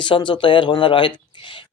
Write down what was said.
संच तयार होणार आहेत.